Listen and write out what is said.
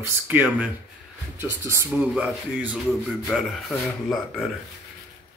Skimming just to smooth out these a little bit better, a lot better.